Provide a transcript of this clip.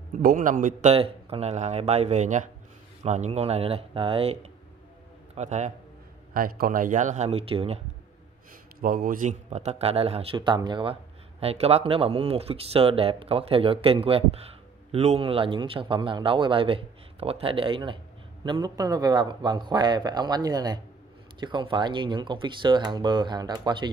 450T, con này là hàng bay về nha. Mà những con này nữa này, đấy, có thấy không? Hay, con này giá là 20 triệu nha. Vỏ gỗ zin và tất cả đây là hàng sưu tầm nha các bác. Hay các bác nếu mà muốn mua fixer đẹp, các bác theo dõi kênh của em, luôn là những sản phẩm hàng đấu bay về. Các bác thấy để ý nó này, nó lúc nó về vàng khòe và óng ánh như thế này, chứ không phải như những con fixer hàng bờ, hàng đã qua sử dụng.